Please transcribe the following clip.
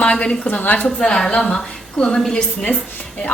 Margarin kullananlar çok zararlı ama kullanabilirsiniz.